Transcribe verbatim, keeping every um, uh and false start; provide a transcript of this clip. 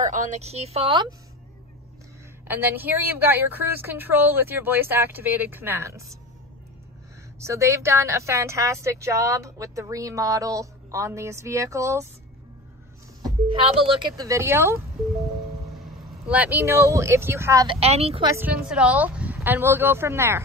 On the key fob. And then here you've got your cruise control with your voice activated commands. So they've done a fantastic job with the remodel on these vehicles. Have a look at the video. Let me know if you have any questions at all, and we'll go from there.